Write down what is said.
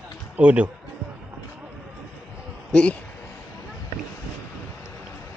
Udah. Ih.